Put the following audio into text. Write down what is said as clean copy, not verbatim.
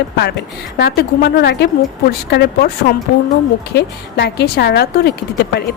পারবেন। রাতে ঘুমানোর আগে মুখ পরিষ্কারের পর সম্পূর্ণ মুখে লাগিয়ে সারা রাতও রেখে দিতে পারেন।